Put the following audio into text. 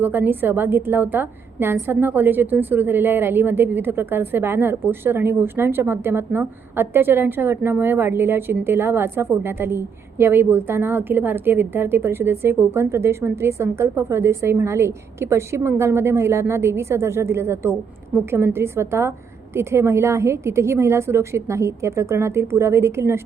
युवकांनी सहभाग घेतला होता. ज्ञानसाधना कॉलेज येथून सुरू झालेल्या या रॅलीमध्ये विविध प्रकारचे बॅनर, पोस्टर आणि घोषणांच्या माध्यमातून अत्याचारांच्या घटनामुळे वाढलेल्या चिंतेला वाचा फोडण्यात आली. यावेळी बोलताना अखिल भारतीय विद्यार्थी परिषदेचे कोकण प्रदेश मंत्री संकल्प फळदेसाई म्हणाले की, पश्चिम बंगालमध्ये महिलांना देवीचा दर्जा दिला जातो. मुख्यमंत्री स्वतः तिथे महिला आहे, तिथेही महिला सुरक्षित नाहीत. या प्रकरणातील पुरावे देखील नष्ट.